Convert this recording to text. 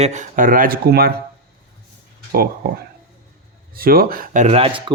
રાજકુમાર. ઓહો, શું?